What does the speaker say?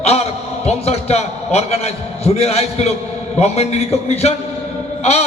R 50টা organise junior high school government recognition.